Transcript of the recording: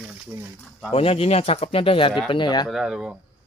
Pokoknya gini yang cakepnya dah ya, tipenya ya.